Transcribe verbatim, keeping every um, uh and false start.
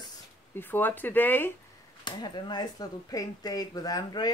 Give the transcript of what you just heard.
Before today, I had a nice little paint date with Andrea.